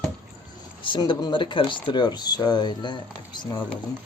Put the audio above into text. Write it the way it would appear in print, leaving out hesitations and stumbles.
Şimdi bunları karıştırıyoruz. Şöyle hepsini alalım.